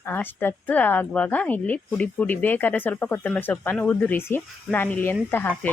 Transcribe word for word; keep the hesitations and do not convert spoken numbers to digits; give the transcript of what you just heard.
ಅಷ್ಟೊತ್ತು ಆಗುವಾಗ ಇಲ್ಲಿ ಪುಡಿ ಪುಡಿ ಬೇಕಾದರೆ ಸ್ವಲ್ಪ ಕೊತ್ತಂಬರಿ ಸೊಪ್ಪನ್ನು ಉದುರಿಸಿ. ನಾನಿಲ್ಲಿ ಎಂತ ಹಾಕಲಿಲ್ಲ.